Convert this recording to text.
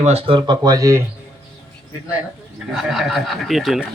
मास्तर पकवाजे. पीठ नाही ना? पेटी.